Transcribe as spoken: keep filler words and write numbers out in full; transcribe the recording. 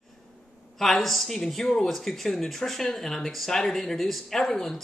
Hi, this is Stephen Hewer with Cocoon Nutrition, and I'm excited to introduce everyone.